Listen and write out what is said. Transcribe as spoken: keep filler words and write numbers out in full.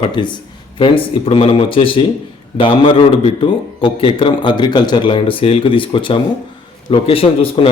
Properties. Friends, ఇప్పుడు మనం వచ్చేసి డామర్ రోడ్ బిట్టు ఒక ఎకరం అగ్రికల్చర్ ల్యాండ్ సేల్కి తీసుకొచ్చాము. లొకేషన్ చూసుకున్న.